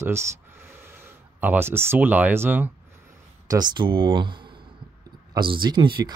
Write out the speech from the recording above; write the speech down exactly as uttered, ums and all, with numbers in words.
Ist. Aber es ist so leise, dass du also signifikant